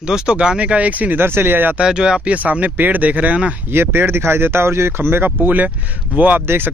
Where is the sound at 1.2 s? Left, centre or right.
Right.